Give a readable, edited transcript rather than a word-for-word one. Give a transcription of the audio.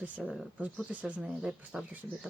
позбутися з неї, да, і поставити собі.